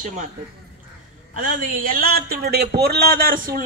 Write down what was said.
இருந்தது. அதாவது எல்லாத்துடைய பொருளாதார சூழ்நிலை.